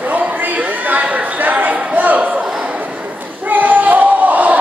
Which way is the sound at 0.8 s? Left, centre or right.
Right.